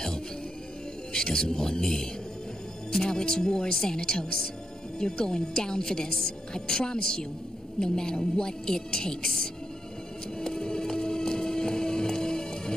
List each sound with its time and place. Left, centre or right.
1.1 s a woman's voice: left
10.4 s music: left